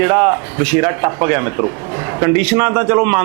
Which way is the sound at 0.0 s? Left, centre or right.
Right.